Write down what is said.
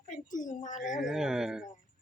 เป็นจริงมาแล้ว เออ